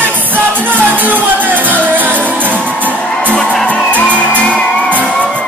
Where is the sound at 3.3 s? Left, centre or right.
Left.